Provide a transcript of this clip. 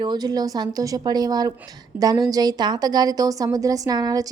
రోజుల్లో సంతోషపడేవారు. ధనుంజయ్ తాతగారితో సముద్ర స్నానాలు.